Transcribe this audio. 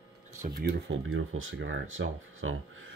Just a beautiful, beautiful cigar itself. So.